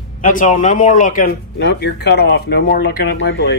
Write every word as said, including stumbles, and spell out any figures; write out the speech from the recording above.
That's all. No more looking. Nope, you're cut off. No more looking at my blade.